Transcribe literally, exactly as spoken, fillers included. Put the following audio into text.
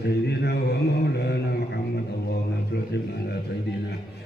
Sayyidina wa Maulana Muhammad. Allahumma salli ala Sayyidina.